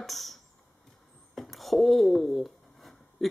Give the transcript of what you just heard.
Oh.